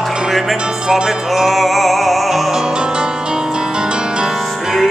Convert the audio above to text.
Lacrime infamità.